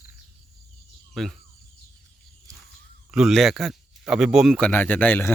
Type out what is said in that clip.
เบิ่ง รุ่นแรกก็เอาไปบ่มก็น่าจะได้แล้วนะ